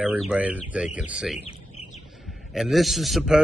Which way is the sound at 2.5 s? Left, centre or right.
Centre.